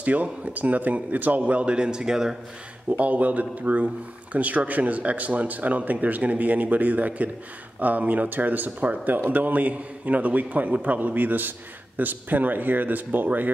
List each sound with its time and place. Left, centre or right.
0.0 s speech: right
1.4 s a man's voice: right
2.9 s a man's voice: right